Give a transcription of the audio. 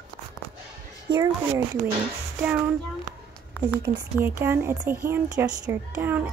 Here we are doing down. As you can see again, it's a hand gesture down.